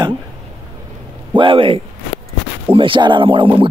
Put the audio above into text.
Wewe umeshalala na mwanaume.